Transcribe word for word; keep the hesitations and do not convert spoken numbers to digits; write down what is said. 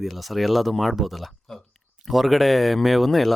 ಇದೆಯಲ್ಲ ಸರ್, ಎಲ್ಲದು ಮಾಡ್ಬೋದಲ್ಲ. ಹೊರಗಡೆ ಮೇವನ್ನು ಎಲ್ಲ.